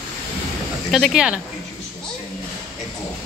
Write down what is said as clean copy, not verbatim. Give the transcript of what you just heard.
Cadê Kiara?